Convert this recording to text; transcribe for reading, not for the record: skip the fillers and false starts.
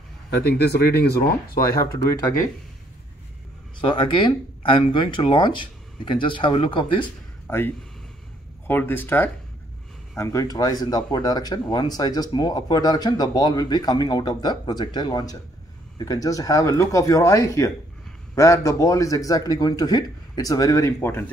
I think this reading is wrong, so I have to do it again. So again, I'm going to launch. You can just have a look of this. I hold this tag. I'm going to rise in the upward direction. Once I just move upward direction, the ball will be coming out of the projectile launcher. You can just have a look of your eye here, where the ball is exactly going to hit. It's a very, very important thing.